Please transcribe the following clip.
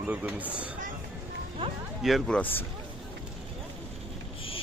Yer burası.